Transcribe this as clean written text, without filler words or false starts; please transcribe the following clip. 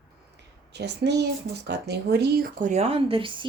Часник, мускатний горіх, коріандр, сіль.